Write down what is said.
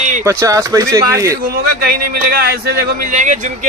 50 पैसे की। मार्केट घूमोगे कहीं नहीं मिलेगा, ऐसे देखो मिल जाएंगे झुमके।